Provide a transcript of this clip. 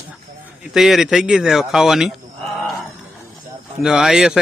તૈયારી થઈ ગઈ છે ખાવાની. જો આ.